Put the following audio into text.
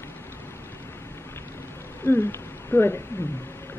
Good.